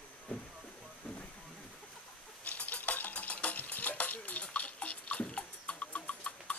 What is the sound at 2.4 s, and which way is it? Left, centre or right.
Stir, left.